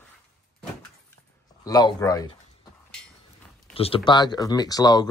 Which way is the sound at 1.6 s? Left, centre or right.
Centre.